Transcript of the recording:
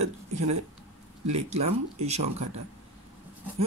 এখানে লিখলাম এই সংখ্যাটা।